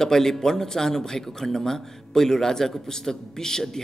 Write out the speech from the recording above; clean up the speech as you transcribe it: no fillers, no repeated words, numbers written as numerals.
तपाईले पढ्न चाहनु भएको खण्डमा पहिलो राजाको पुस्तक 20 अध्याय।